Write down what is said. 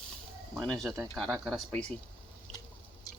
Minus ಜೊತೆ ಖಾರ ಖಾರ ಸ್ಪೈಸಿ.